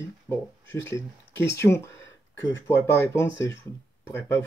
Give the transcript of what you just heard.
Bon, juste les questions que je pourrais pas répondre, c'est je ne pourrais pas vous